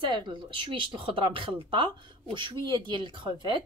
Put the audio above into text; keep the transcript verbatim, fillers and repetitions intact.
شوية الخضرة مخلطه وشوية ديال الكروفيت.